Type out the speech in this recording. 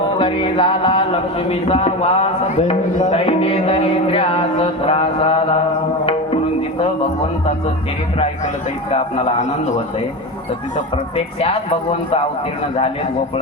घरी झाला लक्ष्मीचा वास, दैने दरिद्र्यास त्रास आला. म्हणून जिथं भगवंताचं चरित्र ऐकलं तर इतका आपणाला आनंद होत आहे, तर तिथं प्रत्यक्षात भगवंत अवतीर्ण झाले गोकुळा.